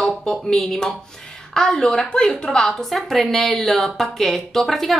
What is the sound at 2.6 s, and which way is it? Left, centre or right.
Speech, centre.